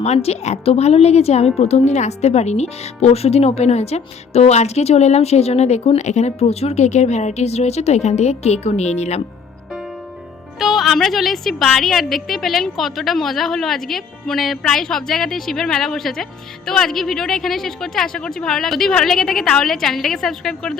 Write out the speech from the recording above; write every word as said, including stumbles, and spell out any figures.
আমার যে এত ভালো লেগেছে, আমি প্রথম দিন আসতে পারিনি, পরশু দিন ওপেন হয়েছে, তো আজকে চলে এলাম। সেই জন্য দেখুন এখানে প্রচুর কেকের ভ্যারাইটিস রয়েছে, তো এখান থেকে কেকও নিয়ে নিলাম। তো আমরা চলে এসেছি বাড়ি, আর দেখতেই পেলেন কতটা মজা হলো আজকে, মানে প্রায় সব জায়গাতেই শিবের মেলা বসেছে। তো আজকে ভিডিওটা এখানে শেষ করছি, আশা করছি ভালো লাগে। যদি ভালো লেগে থাকে তাহলে চ্যানেলটাকে সাবস্ক্রাইব করে।